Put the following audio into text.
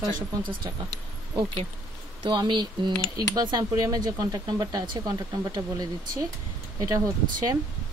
650 টাকা। ওকে, তো আমি ইকবাল এম্পোরিয়ামের যে কন্ট্যাক্ট নাম্বারটা আছে, কন্ট্যাক্ট নাম্বারটা বলে দিচ্ছি। এটা হচ্ছে